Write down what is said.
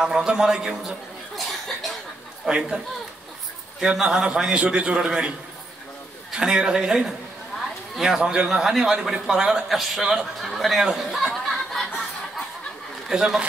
राम्रो हुन्छ, मलाई के हुन्छ होइन त? त्यो नखानु खैनी सुर्ती चुरोट मेरी खाने गरेर छैन। यहाँ सम्झेल नखाने, अलिकति पर गएर यसो गरेर थुक्ने गरेर यसो म।